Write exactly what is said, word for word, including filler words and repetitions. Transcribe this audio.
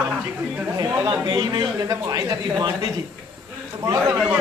तक गई नहीं, कहता मैं इधर एडवांटेज।